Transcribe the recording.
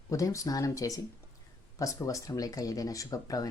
ఉదయం స్నానం చేసి పసుపు వస్త్రం లేక ఏదైనా శుభప్రదమైన.